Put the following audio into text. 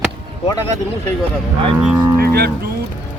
ক টাকা দিব সেই কথা কও। ভাই 20 লিটার দুধ।